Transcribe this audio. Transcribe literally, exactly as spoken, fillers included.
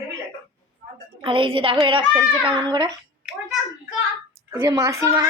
আর এই যে দেখো এরা খেলছে কেমন করে। এই যে মাসিমা।